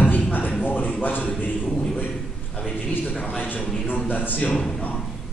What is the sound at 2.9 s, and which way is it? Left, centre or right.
Speech, left.